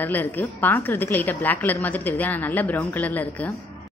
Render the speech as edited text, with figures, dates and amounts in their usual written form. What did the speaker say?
கலரில் இருக்குது. பார்க்குறதுக்கு லைட்டாக பிளாக் கலர் மாதிரி தெரியுது, ஆனால் நல்ல ப்ரௌன் கலரில் இருக்குது.